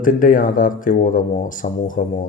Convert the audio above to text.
യാഥാർത്ഥ്യബോധമോ സമൂഹമോ.